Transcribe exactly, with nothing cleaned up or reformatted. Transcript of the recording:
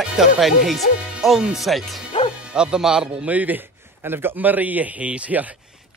Director Ben Hayes on set of the Marvel movie, and I've got Maria Hayes here.